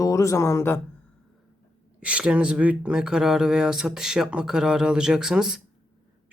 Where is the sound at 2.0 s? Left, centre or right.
Centre.